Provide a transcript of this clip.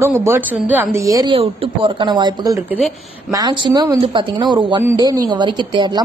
உங்கள் பேர்ட்ஸ் வந்து அந்த ஏரியா விட்டு போகிறக்கான வாய்ப்புகள் இருக்குது. மேக்ஸிமம் வந்து பார்த்தீங்கன்னா ஒரு 1 டே நீங்கள் வரைக்கும் தேடலாம்.